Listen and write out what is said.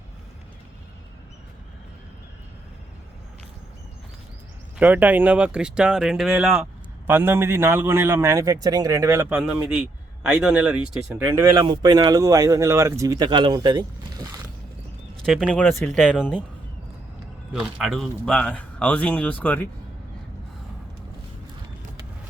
Toyota Innova Crysta, 2019 నాలుగో నెల manufacturing, 2019 ఐదో నెల రిజిస్ట్రేషన్, 2034 ఐదో నెల వరకు జీవితకాలం ఉంటుంది. స్టెప్ని కూడా సిల్ టైర్ ఉంది. ఇగో అడుగు హౌసింగ్ చూసుకోర్రి.